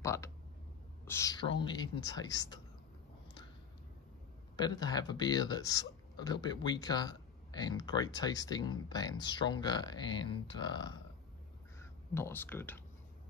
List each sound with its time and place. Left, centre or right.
0.0 s speech: centre
4.6 s speech: centre
11.8 s speech: centre